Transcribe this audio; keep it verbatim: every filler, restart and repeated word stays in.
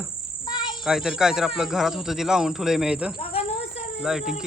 काहीतरी काहीतरी आपलं घरात होतं ते लावून ठेवलंय मी इथं लाइटिंग.